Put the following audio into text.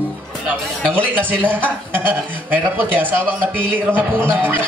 Nanguli na sila. May rapot kay asawa ang napili ro hapuna.